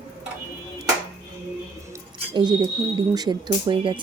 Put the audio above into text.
এই যে দেখুন, ডিম সেদ্ধ হয়ে গেছে।